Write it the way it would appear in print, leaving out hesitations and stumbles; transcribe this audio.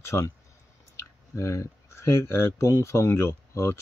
천, 획봉성조.